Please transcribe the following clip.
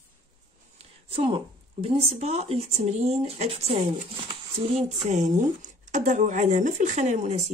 ثم بالنسبة للتمرين الثاني، التمرين الثاني أضع علامة في الخانة المناسبة.